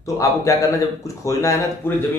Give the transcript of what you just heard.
तो आपको क्या करना है, जब कुछ खोजना है ना तो पूरी जमीन।